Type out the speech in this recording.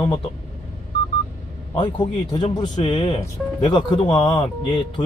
넘었다. 아니 거기 대전 브루스에 내가 그동안 얘.